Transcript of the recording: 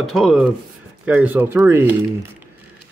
Total, got yourself 3.